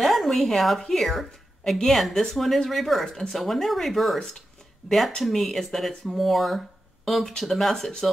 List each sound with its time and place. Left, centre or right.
0.0 s speech: centre